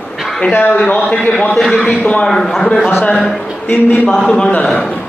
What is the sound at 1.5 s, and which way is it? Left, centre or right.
A man's voice, centre.